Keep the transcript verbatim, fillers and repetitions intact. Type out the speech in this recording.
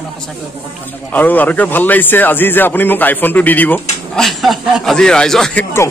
সঁচাকৈ বহুত ধন্যবাদ। আৰু আটাইতকৈ ভাল লাগিছে আজি যে আপুনি মোক আইফোনটো দি দিব। আজি ৰাইজৰ।